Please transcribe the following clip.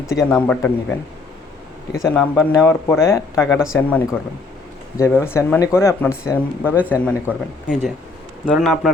থেকে নাম্বারটা নেবেন, ঠিক আছে? নাম্বার নেওয়ার পরে টাকাটা সেন্ড মানি করবেন। যেভাবে সেন্ড মানি করে আপনার সেমভাবে সেন্ড মানি করবেন। এই যে ধরুন আপনার।